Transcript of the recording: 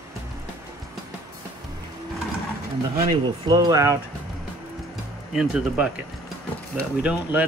And the honey will flow out into the bucket, but we don't let